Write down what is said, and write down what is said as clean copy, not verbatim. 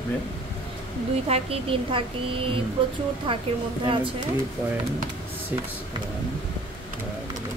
2 থাকি, 3 থাকি, প্রচুর থাকির মধ্যে আছে। 3.61।